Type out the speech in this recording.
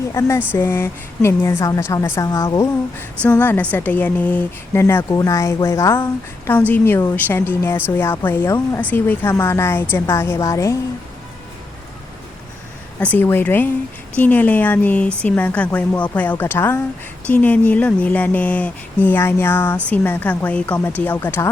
အမှတ်စဉ်2/2025ကိုဇွန်လ21ရက်နေ့နနက် 9 နာရီခွဲကတောင်ကြီးမြို့ရှမ်းပြည်နယ်အစိုးရအဖွဲ့ရုံးအစည်းအဝေးခန်းမ၌ကျင်းပခဲ့ပါတယ်။အစည်းအဝေးတွင်ပြည်နယ်လယ်ယာမြေစီမံခန့်ခွဲမှုအဖွဲ့ဥက္ကဋ္ဌပြည်နယ်မြေလွတ်မြေလပ်နှင့်မြေရိုင်းများစီမံခန့်ခွဲရေးကော်မတီဥက္ကဋ္ဌ။